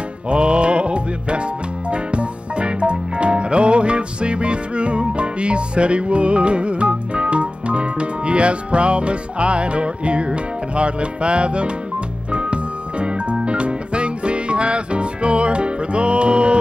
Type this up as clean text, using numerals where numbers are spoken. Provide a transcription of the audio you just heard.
All the investment. I know he'll see me through, he said he would. He has promised eye nor ear can hardly fathom the things he has in store for those.